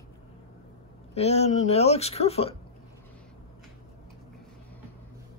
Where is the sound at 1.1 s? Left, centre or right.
Centre.